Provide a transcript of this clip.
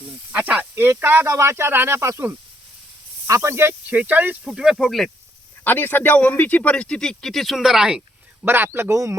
अच्छा, एका गव्हाच्या दाण्यापासून आपण जे 46 फुटवे फोडलेत आणि सध्या ओंबीची परिस्थिती किती सुंदर आहे. बरं, आपलं गहू.